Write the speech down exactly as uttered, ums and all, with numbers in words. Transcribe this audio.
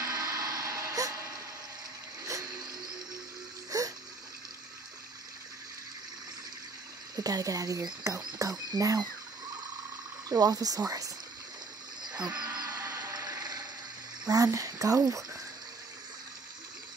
We gotta get out of here. Go, go, now. Dilophosaurus. Help. Run, go.